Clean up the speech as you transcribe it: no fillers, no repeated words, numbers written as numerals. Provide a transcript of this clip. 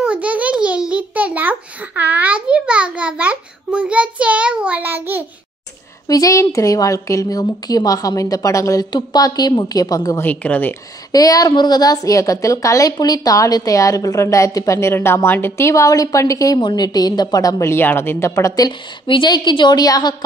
முதலில் எழுத்தலாம் ஆதி பகவான் முகச்சே உலகு. விஜயின் திரை வாழ்க்கையில் மிக முக்கியமாக அமைந்த படங்களில் துப்பாக்கி முக்கிய பங்கு வகிக்கிறது. AR Murugadoss இயக்கத்தில் கலைப்புலி தானு தயாரிப்பில் 2012ஆம் ஆண்டு தீபாவளி பண்டிகையை முன்னிட்டு இந்த படம் வெளியானது. இந்த படத்தில் விஜய்க்கு ஜோடியாக